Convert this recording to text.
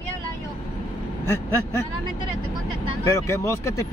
Hablar yo. Solamente le estoy contestando. Pero qué mosca te.